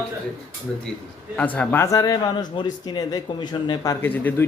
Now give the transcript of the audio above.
ক্ষেত্রে আমরা দিয়ে দিই। আচ্ছা, বাজারে মানুষ মরিচ কিনে দেয়, কমিশন নেয় পার কেজিতে 2।